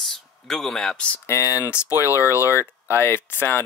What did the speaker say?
Google Maps, and spoiler alert, I found